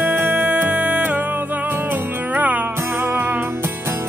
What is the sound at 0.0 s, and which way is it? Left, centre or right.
Music, right.